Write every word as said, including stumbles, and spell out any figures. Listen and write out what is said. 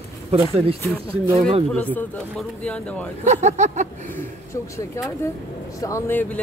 Pırasa eleştirisi için normal mi diyorsun? Evet, pırasa da marul diyen de vardı. Çok şeker de işte anlayabilen.